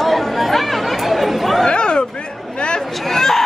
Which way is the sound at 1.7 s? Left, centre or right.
Left.